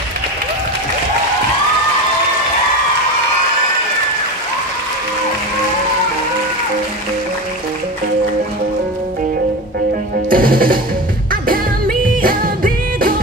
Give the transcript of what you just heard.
I got me a big.